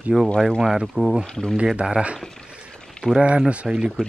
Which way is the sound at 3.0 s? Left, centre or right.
Right.